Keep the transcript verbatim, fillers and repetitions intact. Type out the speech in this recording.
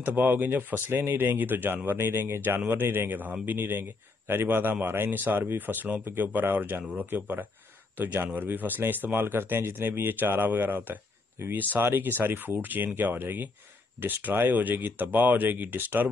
तबाह हो गई। जब फसलें नहीं रहेंगी तो जानवर नहीं रहेंगे, जानवर नहीं रहेंगे तो हम भी नहीं रहेंगे। ज़ाहिर बात है, हमारा इन्हिसार भी फसलों के ऊपर है और जानवरों के ऊपर है, तो जानवर भी फसलें इस्तेमाल करते हैं, जितने भी ये चारा वगैरह होता है। तो ये सारी की सारी फूड चेन क्या हो जाएगी? डिस्ट्रॉय हो जाएगी, तबाह हो जाएगी, डिस्टर्ब।